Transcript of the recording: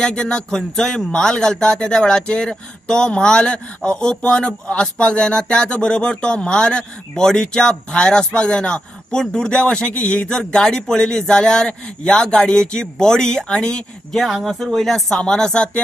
जेन्ना खंयचोय म्हाल घालता त्या वेळाचेर तो म्हाल ओपन आसपाक जायना, त्याच बरोबर तो म्हाल बॉडीच्या भायर आसपाक जायना. पूण दुर्दैव अशें की ही जर गाडी पळयली जाल्यार ह्या गाडयेची बॉडी आनी जे हांगासर वयल्यान सामान आसा तें.